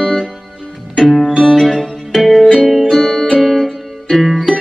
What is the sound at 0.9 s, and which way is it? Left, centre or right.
Music, centre.